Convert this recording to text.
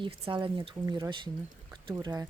I wcale nie tłumi roślin, które